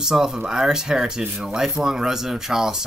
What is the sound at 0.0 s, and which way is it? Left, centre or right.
Speech, centre.